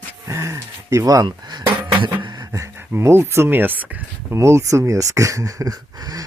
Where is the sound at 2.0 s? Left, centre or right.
Right.